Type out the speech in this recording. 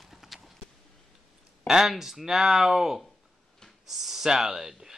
And now, salad.